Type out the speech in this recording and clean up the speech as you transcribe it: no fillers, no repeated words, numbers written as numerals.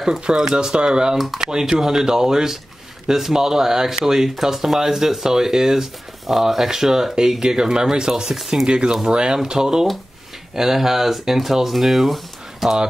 MacBook Pro does start around $2,200. This model, I actually customized it, so it is extra 8 gig of memory, so 16 gigs of RAM total. And it has Intel's new